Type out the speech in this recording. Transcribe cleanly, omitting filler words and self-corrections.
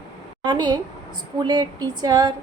মানে স্কুলের টিচার।